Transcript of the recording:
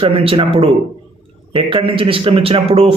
ఎక్కడి నుంచి నిష్క్రమించినప్పుడు?